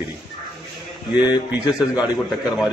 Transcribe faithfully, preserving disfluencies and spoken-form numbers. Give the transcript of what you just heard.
ये पीछे से इस गाड़ी को टक्कर मारी।